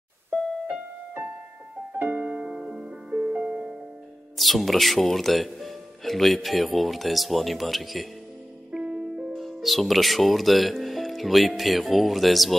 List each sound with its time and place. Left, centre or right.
2.0 s piano: right
2.2 s piano: centre
2.5 s music: centre
3.1 s music: right
3.4 s music: centre
4.4 s speech: centre
8.7 s music: centre
9.4 s speech: centre